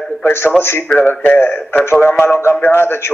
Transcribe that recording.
Il più presto possibile, perché per programmare un campionato ci